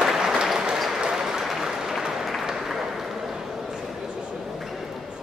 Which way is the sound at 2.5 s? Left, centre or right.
Centre.